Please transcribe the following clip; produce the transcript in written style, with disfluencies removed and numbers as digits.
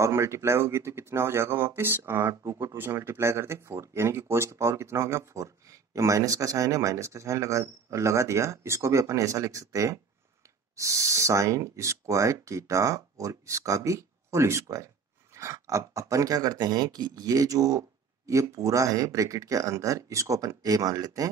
और मल्टीप्लाई होगी तो कितना हो जाएगा वापस, 2 को 2 से मल्टीप्लाई करते 4, यानी कि कोस की पावर कितना हो गया 4। ये माइनस का साइन है, माइनस का साइन लगा दिया। इसको भी अपन ऐसा लिख सकते हैं sine square theta और इसका भी होल स्क्वायर। अब अपन क्या करते हैं कि ये जो ये पूरा है ब्रैकेट के अंदर, इसको अपन ए मान लेते हैं।